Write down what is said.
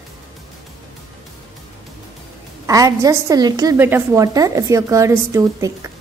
Add just a little bit of water if your curd is too thick.